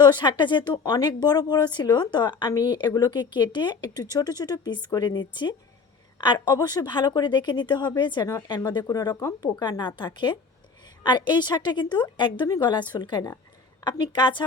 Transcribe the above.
তো শাকটা যেহেতু অনেক বড় বড় ছিল, তো আমি এগুলোকে কেটে একটু ছোট ছোট পিস করে নিচ্ছি। আর অবশ্যই ভালো করে দেখে নিতে হবে যেন এর মধ্যে কোনো রকম পোকা না থাকে। আর এই শাকটা কিন্তু একদমই গলা চুলকায় না। আপনি কাঁচা।